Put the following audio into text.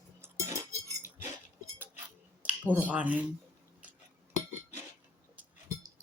Puro kanin.